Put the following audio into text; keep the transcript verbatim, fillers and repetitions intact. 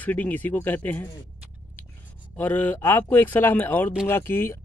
Feeding इसी को कहते हैं। और आपको एक सलाह मैं और दूंगा कि।